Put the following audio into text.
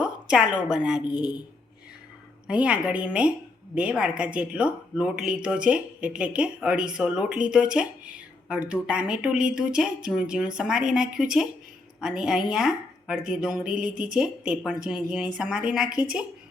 ચાલો બનાવીએ. અહીં આગળ મેં 2 વાડકા જેટલો લોટ લીધો છે, એટલે કે 250 લોટ લીધો છે. અડધું ટામેટું લીધું છે, ઝીણું ઝીણું સમારી નાખ્યું છે અને અહીંયા અડધી ડુંગળી લીધી છે, તે પણ ઝીણી ઝીણી સમારી નાખી છે.